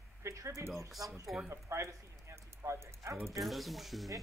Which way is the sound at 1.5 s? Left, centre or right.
Right.